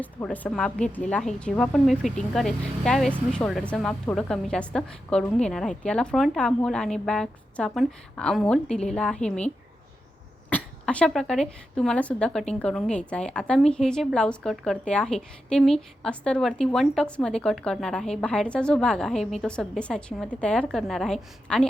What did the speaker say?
थोडंसं माप घेतलेलं आहे. जेव्हा पण मी फिटिंग करेल त्यावेळेस मी शोल्डरचं माप थोडं कमी जास्त करून घेणार आहे. याला फ्रंट आर्महोल आणि बॅकचा पण आर्महोल दिलेला आहे मी. अशा प्रकारे तुम्हाला सुद्धा कटिंग करून घ्यायचं आहे. आता मी हे जे ब्लाऊज कट करते आहे ते मी अस्तरवरती वन टक्समध्ये कट करणार आहे. बाहेरचा जो भाग आहे मी तो सब्यसाचीमध्ये तयार करणार आहे आणि.